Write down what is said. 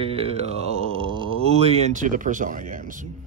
Into the Persona games.